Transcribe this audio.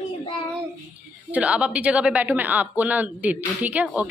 चलो आप अपनी जगह पे बैठो, मैं आपको ना देती हूँ, ठीक है? ओके।